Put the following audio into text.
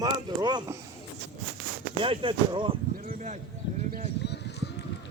Команду, Рома. Мяч на Ром. Первый мяч, первый мяч.